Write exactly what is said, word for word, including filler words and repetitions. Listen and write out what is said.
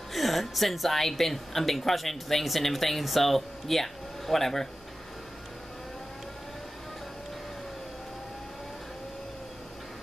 Since I've been, I've been crushing into things and everything, so yeah, whatever.